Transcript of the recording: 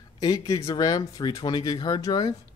8 gigs of RAM, 320 gig hard drive.